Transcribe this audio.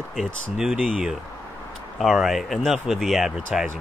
It's new to you. Alright, enough with the advertising.